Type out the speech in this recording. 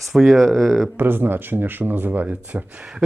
Своє призначення, що називається.